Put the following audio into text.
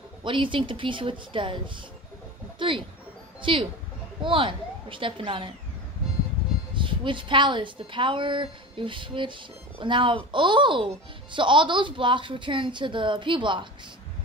What do you think the P switch does? 3, 2, 1. We're stepping on it. Switch Palace, the power, you switch now. Oh, so all those blocks return to the P blocks.